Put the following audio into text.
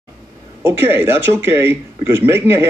Okay, that's okay, because making a